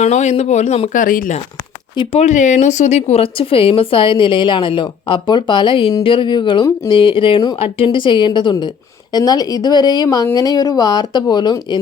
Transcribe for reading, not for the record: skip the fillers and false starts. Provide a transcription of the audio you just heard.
ആണോ എന്ന് പോലും നമുക്കറിയില്ല. ഇപ്പോൾ രേണു സുധി കുറച്ച് ഫേമസ് ആയ നിലയിലാണല്ലോ. അപ്പോൾ പല ഇന്റർവ്യൂകളും രേണു അറ്റൻഡ് ചെയ്യേണ്ടതുണ്ട്. എന്നാൽ ഇതുവരെയും അങ്ങനെയൊരു വാർത്ത പോലും.